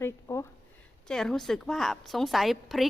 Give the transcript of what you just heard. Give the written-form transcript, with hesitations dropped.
ริกโอ้ เจ๊รู้สึกว่าสงสัยพริก